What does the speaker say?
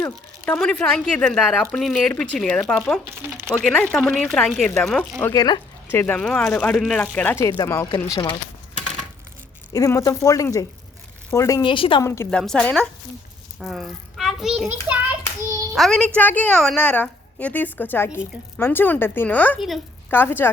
తమ్ముని ఫ్రాంక్ చేద్దాం దారా. అప్పుడు నేను నేర్పించింది కదా పాపం. ఓకేనా? తమ్ముని ఫ్రాంక్ చేద్దాము, ఓకేనా? చేద్దాము. ఆడున్నాడు అక్కడ, చేద్దామా? ఒక్క నిమిషం ఆగు. ఇది మొత్తం ఫోల్డింగ్ చేయి. ఫోల్డింగ్ చేసి తమ్మునికి ఇద్దాం, సరేనా? అవి నీకు చాకీ కావన్నారా? ఇక తీసుకో చాకీ, మంచిగా ఉంటుంది, తిను. కాఫీ చాకీ.